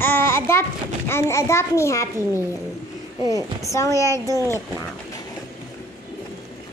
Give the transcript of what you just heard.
An Adopt Me Happy Meal. So we are doing it now.